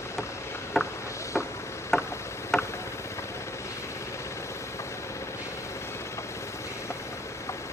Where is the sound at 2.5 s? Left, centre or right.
Centre.